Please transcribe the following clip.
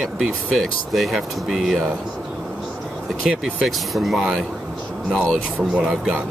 Be fixed. They have to be, they can't be fixed from my knowledge, from what I've gotten.